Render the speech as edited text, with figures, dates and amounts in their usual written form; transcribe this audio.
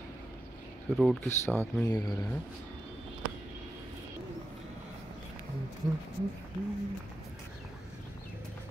तो रोड के साथ में ये घर है।